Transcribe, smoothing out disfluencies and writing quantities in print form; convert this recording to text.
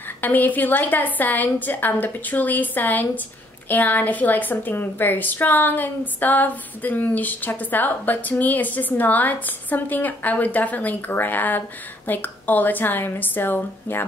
I mean, if you like that scent, the patchouli scent, and if you like something very strong and stuff, then you should check this out. But to me, it's just not something I would definitely grab like all the time. So yeah.